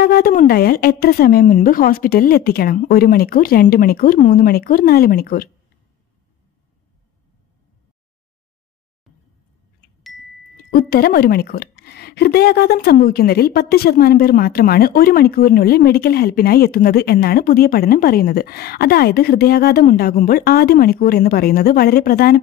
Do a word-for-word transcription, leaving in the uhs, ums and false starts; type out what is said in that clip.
ഹൃദയാഘാതമുണ്ടായാൽ എത്ര സമയം മുൻപ് ഹോസ്പിറ്റലിൽ എത്തിക്കണം? ഒരു മണിക്കൂർ, രണ്ട് മണിക്കൂർ, മൂന്ന് മണിക്കൂർ, നാല് മണിക്കൂർ. ഉത്തരം ഒരു മണിക്കൂർ. ഹൃദയാഘാതം സംഭവിക്കുന്നവരിൽ പത്ത് ശതമാനം പേർ മാത്രമാണ് ഒരു മണിക്കൂറിനുള്ളിൽ മെഡിക്കൽ ഹെൽപ്പിനായി എത്തുന്നത് എന്നാണ് പുതിയ പഠനം പറയുന്നത്. അതായത് ഹൃദയാഘാതം ഉണ്ടാകുമ്പോൾ ആദ്യ മണിക്കൂർ എന്ന് പറയുന്നത് വളരെ പ്രധാന.